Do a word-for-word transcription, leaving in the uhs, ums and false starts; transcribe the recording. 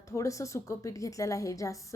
थोडंसं सुकं पीठ घेतलेलं आहे, जास्त.